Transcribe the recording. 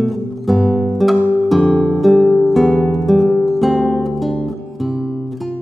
(no speech)